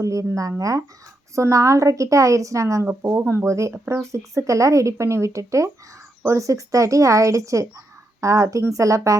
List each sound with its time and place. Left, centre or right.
0.0 s a woman's voice: right